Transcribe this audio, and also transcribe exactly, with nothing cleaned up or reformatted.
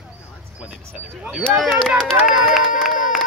When they decided they were gonna do it. Yeah, yeah, yeah, yeah.